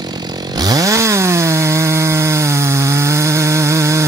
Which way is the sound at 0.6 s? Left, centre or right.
Right.